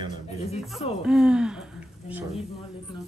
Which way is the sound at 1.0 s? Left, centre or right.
Centre.